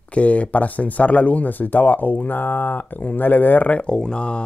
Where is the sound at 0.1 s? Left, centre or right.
Left.